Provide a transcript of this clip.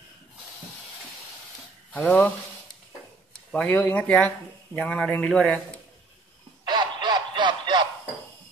Halo, Wahyu, ingat ya, jangan ada yang di luar ya. Siap, siap, siap, siap.